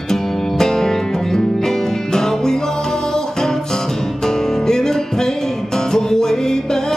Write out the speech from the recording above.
Now we all have some inner pain from way back.